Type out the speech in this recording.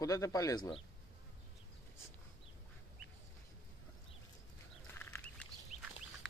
Куда ты полезла?